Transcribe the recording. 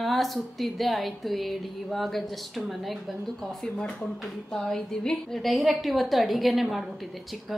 ಸುತ್ತಿದ್ದೆ ಆಯಿತು ಹೇಳಿ. ಇವಾಗ ಜಸ್ಟ್ ಮನೆಗೆ ಬಂದು ಕಾಫಿ ಮಾಡ್ಕೊಂಡು ಕುಡಿತಾ ಇದ್ದೀವಿ. ಡೈರೆಕ್ಟ್ ಇವತ್ತು ಅಡಿಗೆನೆ ಮಾಡ್ಬಿಟ್ಟಿದ್ದೆ. ಚಿಕನ್.